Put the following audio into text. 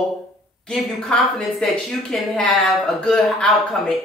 Give you confidence that you can have a good outcome in